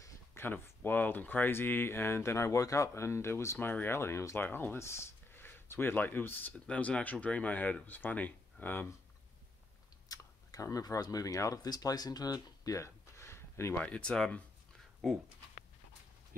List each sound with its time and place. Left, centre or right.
0.0 s speech: left
4.5 s speech: left
10.0 s speech: left
13.7 s speech: centre